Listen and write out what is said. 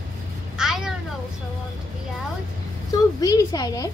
I don't also want to be out. So we decided.